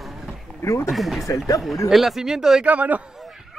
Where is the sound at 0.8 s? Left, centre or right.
Centre.